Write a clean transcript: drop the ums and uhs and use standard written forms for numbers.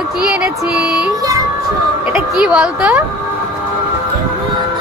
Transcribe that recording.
কি এনেছি? এটা কি বলতো?